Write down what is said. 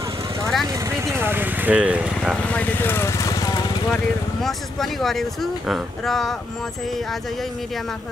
Dharan is breathing again. मैले त्यो गरे महसुस पनि गरेको छु र म चाहिँ आज यही मिडिया मार्फत।